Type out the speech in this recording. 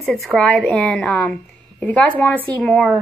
Subscribe, and if you guys want to see more.